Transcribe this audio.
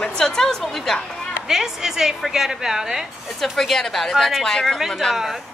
So tell us what we've got. This is a Fuhmentaboudit. It's a forget about it. That's why I couldn't remember. Dog.